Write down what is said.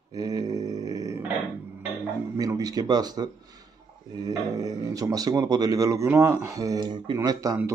Meno dischi e basta. Insomma, a seconda poi del livello che uno ha, qui non è tanto.